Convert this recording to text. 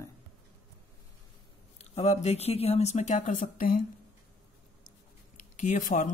अब आप देखिए कि हम इसमें क्या कर सकते हैं कि ये फॉर्मूला।